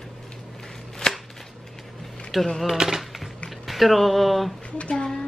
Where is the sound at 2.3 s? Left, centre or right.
Centre.